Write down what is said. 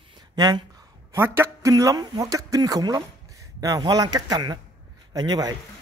Nha. Hóa chất kinh lắm, hóa chất kinh khủng lắm. Hoa lan cắt cành đó, là như vậy.